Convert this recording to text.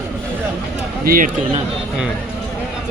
நீ எடுத்துக்கணா. ம்.